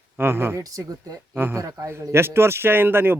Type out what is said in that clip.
Rate ಸಿಗುತ್ತೆ ಈ ತರ ಕಾಯಿಗಳು. ಎಷ್ಟು ವರ್ಷದಿಂದ ನೀವು?